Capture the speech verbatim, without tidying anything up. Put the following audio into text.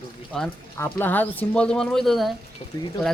आणि आपला हा सिम्बॉल तुम्हाला माहीतच आहे.